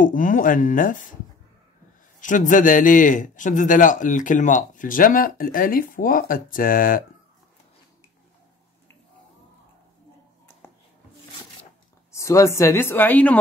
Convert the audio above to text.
مؤنث. شنو تزاد عليه؟ شنو تزاد على الكلمة في الجمع؟ الألف والتاء. السؤال السادس: أعين.